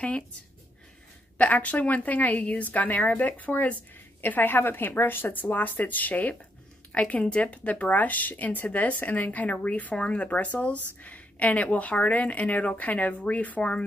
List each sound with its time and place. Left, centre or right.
1.4 s a woman's voice: left
13.6 s a woman's voice: centre